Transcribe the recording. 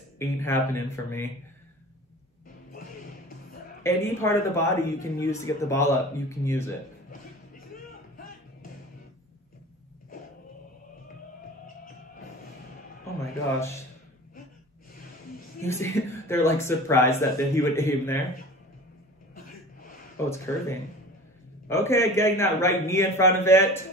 Ain't happening for me. Any part of the body you can use to get the ball up, you can use it. Oh my gosh. You see, they're like surprised that he would aim there. Oh, it's curving. Okay, getting that right knee in front of it.